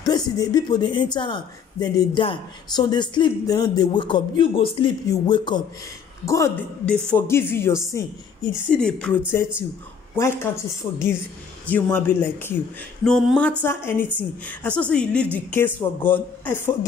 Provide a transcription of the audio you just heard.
People dey enter am, dem dey die. Some dey sleep, dem no dey wake up. You go sleep, you wake up. God dey forgive you your sin. He still dey protect you. Why can't you forgive human being like you? No matter anything. I saw say you leave the case for God, I forgive.